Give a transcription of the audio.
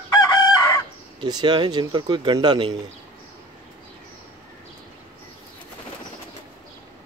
ये स्याह हैं जिन पर कोई गंडा नहीं है।